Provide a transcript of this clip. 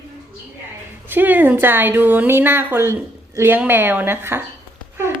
ชื่นใจดูนี่หน้าคนเลี้ยงแมวนะคะ